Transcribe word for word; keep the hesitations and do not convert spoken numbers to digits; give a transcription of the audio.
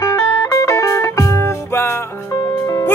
Buba.